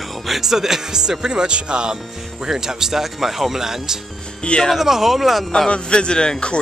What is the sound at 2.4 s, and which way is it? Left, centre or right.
Speech, centre.